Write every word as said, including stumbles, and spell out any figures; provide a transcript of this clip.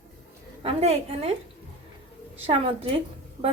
আমরা এখানে সামুদ্রিক বা